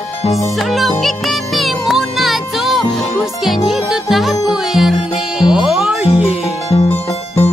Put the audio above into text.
Solo kikimi munatsu, cusqueñituta kuyarnin. Oye.